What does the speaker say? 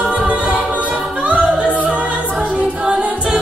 The night, my father says, when you gonna do?